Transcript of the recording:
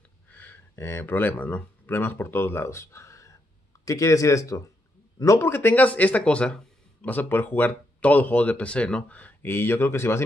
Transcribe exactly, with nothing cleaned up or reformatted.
Eh, problemas, ¿no? Problemas por todos lados. ¿Qué quiere decir esto? No porque tengas esta cosa vas a poder jugar todos los juegos de P C, ¿no? Y yo creo que si vas a